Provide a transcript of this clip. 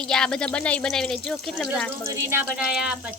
ગયા આ બધા બનાવી બનાવીને જો કેટલા બધા હાથ બગડી ડુંગળીના બનાયા.